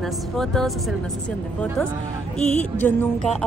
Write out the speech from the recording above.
Unas fotos, hacer una sesión de fotos y yo nunca